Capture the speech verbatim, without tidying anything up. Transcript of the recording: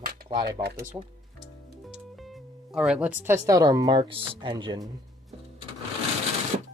Glad I bought this one. Alright, let's test out our Marx engine.